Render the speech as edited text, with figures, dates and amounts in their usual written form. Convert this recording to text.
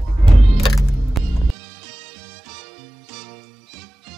(no speech)